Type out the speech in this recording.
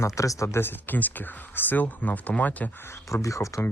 На 310 кінських сил на автоматі. Пробіг автомобіля.